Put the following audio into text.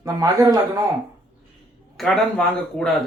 இந்த மகர லக்னம் கடன் வாங்கக்கூடாது.